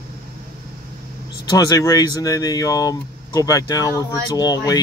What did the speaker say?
Sometimes they raise and then they go back down if it's a long wait.